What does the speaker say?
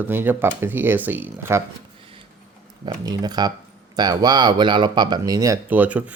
ตัวนี้จะปรับเป็นที่ A4 นะครับ แบบนี้นะครับ แต่ว่าเวลาเราปรับแบบนี้เนี่ยตัวชุด